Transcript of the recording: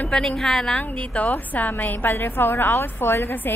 Pa ring harang dito sa may Padre Faura Outfall kasi.